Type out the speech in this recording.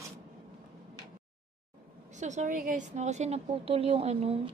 So, sorry guys, no, kasi naputol yung ano,